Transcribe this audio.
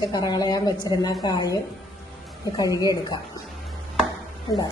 കറകളയാൻ വെച്ചിരുന്ന കായ് കഴുകിയെടുക്കാം. കണ്ടോ?